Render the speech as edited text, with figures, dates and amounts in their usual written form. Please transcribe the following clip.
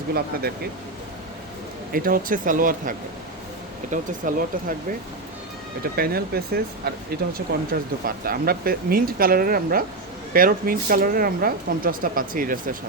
আপনাদেরকে। এটা হচ্ছে সালোয়ার থাকবে, এটা হচ্ছে সালোয়ারটা থাকবে, এটা প্যানেল পেসেস, আর এটা হচ্ছে কন্ট্রাস্ট দোপাট্টা। আমরা মিন্ট কালারের, আমরা প্যারট মিন্ট কালারের আমরা কন্ট্রাস্টটা পাচ্ছি এই ড্রেসের সাথে।